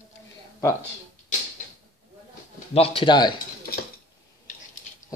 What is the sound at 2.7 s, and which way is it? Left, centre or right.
Speech, left.